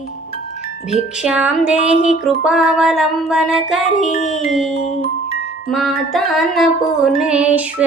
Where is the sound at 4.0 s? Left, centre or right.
Left.